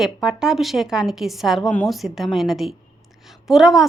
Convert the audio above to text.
పట్టాభిషేకానికి సర్వము సిద్ధమైనది.